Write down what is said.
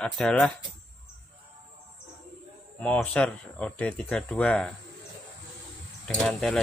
Adalah Mauser OD32 dengan tele.